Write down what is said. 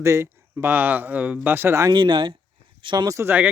বা বাসার আঙিনায় সমস্ত জায়গায়।